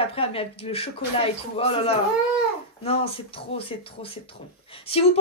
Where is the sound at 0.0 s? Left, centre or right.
Centre.